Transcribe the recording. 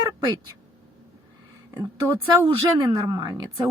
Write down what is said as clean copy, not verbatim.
Терпить, то це вже ненормальні. Це